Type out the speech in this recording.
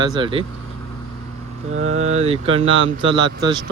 त्यासाठी. तर इकडनं आमचा लास्टचा.